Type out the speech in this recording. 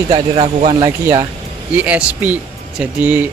Tidak diragukan lagi ya, ESP. Jadi